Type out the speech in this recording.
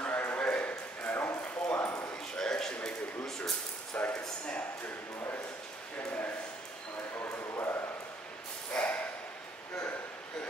Right away, and I don't pull on the leash. I actually make it looser so I can snap. Here, you notice? Here, Max, when I go to the left. Back. Good, good.